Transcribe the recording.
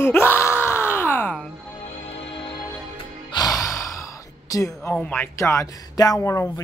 Ah! Dude, oh my god. That one over.